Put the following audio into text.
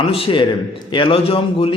মানুষের অ্যালোজোমগুলি।